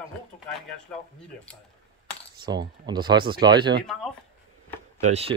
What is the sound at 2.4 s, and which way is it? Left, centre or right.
Speech, centre.